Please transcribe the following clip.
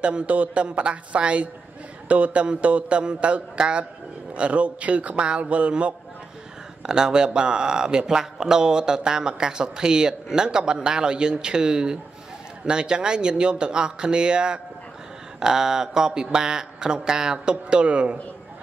ទឹមទូទឹមផ្ដាសាយទូទឹមទូទឹមទៅកើតរោគឈឺក្បាលវិលមុខណា វាផ្លាស់ប្ដូរទៅតាមអាកាសធាតុហ្នឹង ក៏បណ្ដាលឲ្យយើងឈឺហ្នឹង។ អញ្ចឹងហើយញាតិញោមទាំងអស់គ្នាក៏ពិបាកក្នុងការទប់ទល់។